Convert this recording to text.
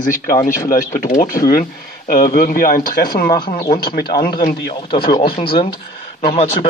Sich gar nicht vielleicht bedroht fühlen, würden wir ein Treffen machen und mit anderen, die auch dafür offen sind, nochmal zu